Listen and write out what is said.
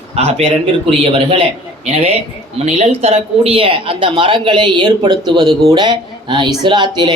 ஆக பேரன்பிற்குரியவர்களே, எனவே நிழல் தரக்கூடிய அந்த மரங்களை ஏற்படுத்துவது கூட இஸ்லாத்திலே.